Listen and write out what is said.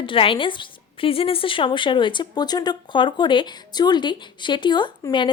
Dryness, ফ্রিজিনেসের সমস্যা রয়েছে, প্রচণ্ড খড়খড়ে চুলটি, সেটিও ম্যানেজ।